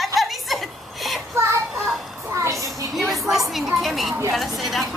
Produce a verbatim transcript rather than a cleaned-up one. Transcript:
I thought he said he was listening to Kimmy. You gotta say that.